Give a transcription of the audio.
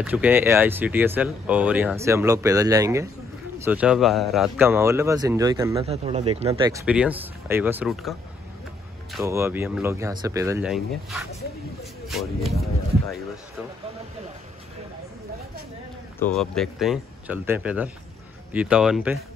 चुके हैं AICTSL और यहाँ से हम लोग पैदल जाएंगे। सोचा अब रात का माहौल है, बस एंजॉय करना था, थोड़ा देखना था एक्सपीरियंस आई बस रूट का। तो अभी हम लोग यहाँ से पैदल जाएंगे और ये रहा यहाँ का आई बस। तो अब देखते हैं, चलते हैं पैदल गीतावन पे।